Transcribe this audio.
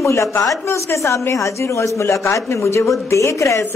मुलाकात में उसके सामने हाजिर हूँ, उस मुलाकात में मुझे वो देख रहा है।